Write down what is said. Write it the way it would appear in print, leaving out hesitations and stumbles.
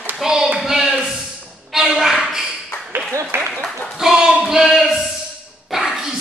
God bless Iraq. God bless Pakistan.